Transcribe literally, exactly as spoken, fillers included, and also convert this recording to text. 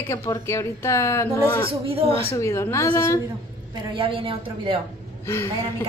Que porque ahorita no, no les he subido. No he subido nada. No les he subido. Pero ya viene otro video. Vayan a mi